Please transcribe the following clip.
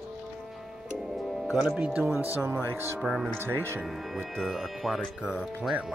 Gonna be doing some experimentation with the aquatic plant.